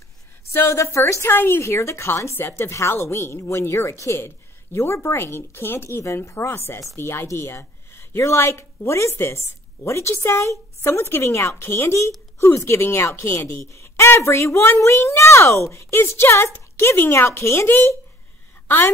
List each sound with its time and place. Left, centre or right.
0.5 s a woman's voice: left
12.4 s a woman's voice: left
13.7 s a woman's voice: left